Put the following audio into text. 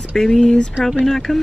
This baby's probably not coming.